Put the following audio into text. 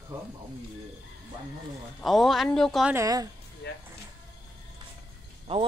Khóm bọng gì banh hết luôn rồi. Ủa anh vô coi nè. Dạ. Ủa.